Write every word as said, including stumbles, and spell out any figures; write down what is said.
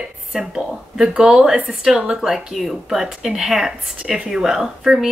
Simple. The goal is to still look like you, but enhanced, if you will. For me,